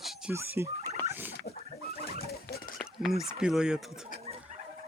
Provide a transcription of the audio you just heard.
Чуть усі. Не вспіла я тут.